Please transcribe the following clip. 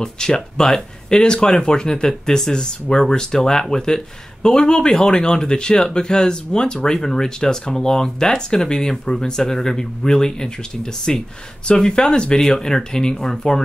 Chip. But it is quite unfortunate that this is where we're still at with it. But we will be holding on to the chip because once Ravenridge does come along, that's going to be the improvements that are going to be really interesting to see. So if you found this video entertaining or informative,